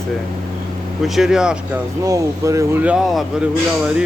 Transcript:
Кучеряшка знову перегуляла, перегуляла.